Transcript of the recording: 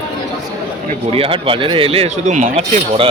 মানে গড়িয়াহাট বাজারে এলে শুধু মাছে ভরা।